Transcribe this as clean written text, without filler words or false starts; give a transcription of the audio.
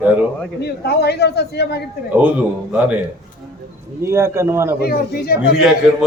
ಯಾರು? ನೀವು ತಾವು 5 ವರ್ಷ ಸಿಎಂ ಆಗಿರ್ತೀರಿ. ಹೌದು, ನಾನೇ. ನಿನಗೆ ಯಾಕೆ ಅನುಮಾನ ಬಂತು? ಈಗ ಬಿಜೆಪಿ ನಿನ್ಗೆ ಯಾಕೆ ಅನುಮಾನ?